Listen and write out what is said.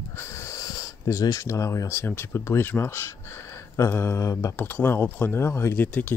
Désolé, je suis dans la rue, hein. S'il y a un petit peu de bruit, je marche. Pour trouver un repreneur, il était